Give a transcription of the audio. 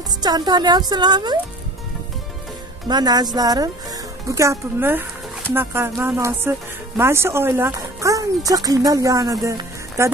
Qizchani taniyapsizlarmi? Mana azizlarim, bu gapimni shunaqa ma'nosi, mana shu oila qancha qiynalgan edi.